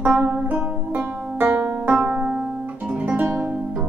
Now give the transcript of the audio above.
(no speech)